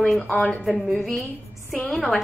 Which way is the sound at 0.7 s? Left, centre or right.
Centre.